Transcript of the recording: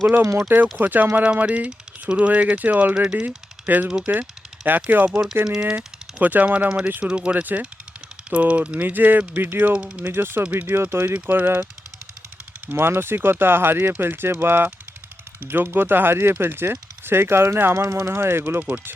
এগুলো মোটেও খোঁচা মারামারি শুরু হয়ে গেছে অলরেডি ফেসবুকে, একে অপরকে নিয়ে খোঁচা মারামারি শুরু করেছে। তো নিজে ভিডিও, নিজস্ব ভিডিও তৈরি করার মানসিকতা হারিয়ে ফেলছে বা যোগ্যতা হারিয়ে ফেলছে, সেই কারণে আমার মনে হয় এগুলো করছে।